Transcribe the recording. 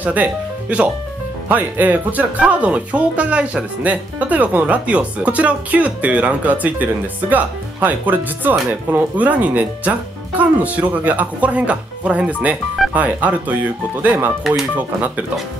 社で、よいしょ。はい、こちらカードの評価会社ですね。例えばこのラティオス、こちらは Q っていうランクがついてるんですが、はい、これ実はね、この裏にね、若干の白影が、あ、ここら辺か、ここら辺ですね。はい、あるということで、まあこういう評価になってると。